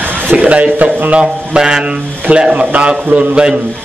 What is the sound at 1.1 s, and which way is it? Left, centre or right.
Speech, right.